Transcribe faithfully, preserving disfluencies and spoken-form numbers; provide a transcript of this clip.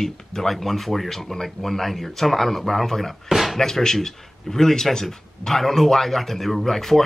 They're like one forty or something, like one ninety or something. I don't know, but I don't fucking know. Next pair of shoes, really expensive. I don't know why I got them. They were like four.